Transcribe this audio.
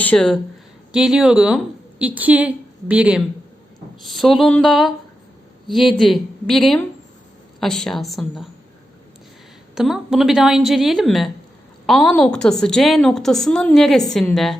Aşağı. Geliyorum. 2 birim solunda, 7 birim aşağısında. Tamam. Bunu bir daha inceleyelim mi? A noktası C noktasının neresinde?